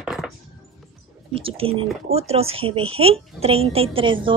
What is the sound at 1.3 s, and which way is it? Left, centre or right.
A woman's voice, centre.